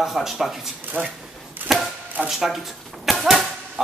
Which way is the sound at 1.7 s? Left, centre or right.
Centre.